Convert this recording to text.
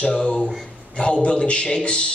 So the whole building shakes.